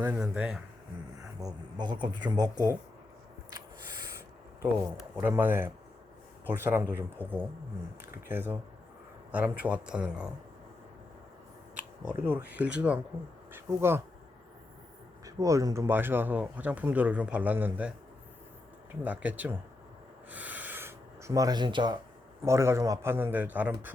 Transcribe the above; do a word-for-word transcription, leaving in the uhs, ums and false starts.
보냈는데 음, 뭐 먹을 것도 좀 먹고 또 오랜만에 볼 사람도 좀 보고 음, 그렇게 해서 나름 좋았다는 거. 머리도 그렇게 길지도 않고 피부가 피부가 요즘 좀 맛이 가서 화장품들을 좀 발랐는데 좀 낫겠지 뭐. 주말에 진짜 머리가 좀 아팠는데 나름.